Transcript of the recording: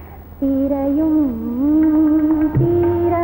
തിരയും.